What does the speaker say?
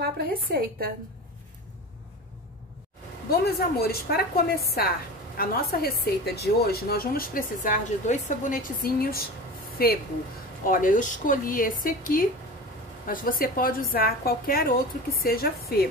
Lá para a receita. Bom, meus amores, para começar a nossa receita de hoje, nós vamos precisar de dois sabonetezinhos Phebo. Olha, eu escolhi esse aqui, mas você pode usar qualquer outro que seja Phebo.